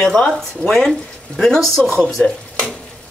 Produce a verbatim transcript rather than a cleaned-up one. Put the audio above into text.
بيضات وين؟ بنص الخبزة.